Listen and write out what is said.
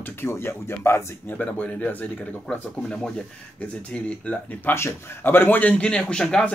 Matukio ya ujambazi ni habari ambayo inaendelea zaidi katika ukurasa wa 11 gazeti hili la Nipashe. Habari moja nyingine ya kushangaza.